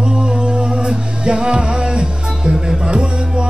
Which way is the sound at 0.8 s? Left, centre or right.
Right.